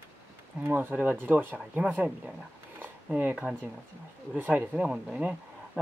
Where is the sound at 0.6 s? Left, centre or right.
Right.